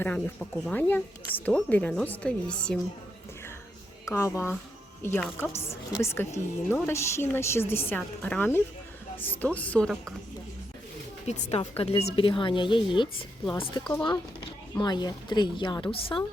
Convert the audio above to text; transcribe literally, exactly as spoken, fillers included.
Грамів пакування сто дев'яносто вісім. Кава Якобс без кофеїну розчинна шістдесят грамів сто сорок. Підставка для зберігання яєць пластикова, має три яруса.